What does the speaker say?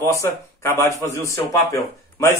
Possa acabar de fazer o seu papel. Mas